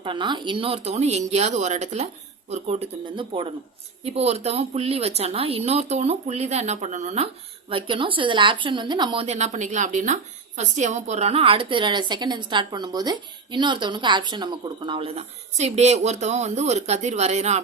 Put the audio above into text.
போட்டானா இன்னொருத்தவனும் எங்கேயாவது ஒரு இடத்துல ஒரு கோட்டு துண்டு வந்து போடணும். இப்போ ஒருத்தவன் புள்ளி வச்சானா இன்னொருத்தவனும் புள்ளி தான் என்ன பண்ணணும்னா வைக்கணும். ஸோ இதில் ஆப்ஷன் வந்து நம்ம வந்து என்ன பண்ணிக்கலாம் அப்படின்னா, ஃபர்ஸ்ட் எவன் போடுறானோ அடுத்து second time start பண்ணும்போது இன்னொருத்தவனுக்கு ஆப்ஷன் நம்ம கொடுக்கணும், அவ்வளவுதான். ஸோ இப்படியே ஒருத்தவன் வந்து ஒரு கதிர் வரைகிறான்.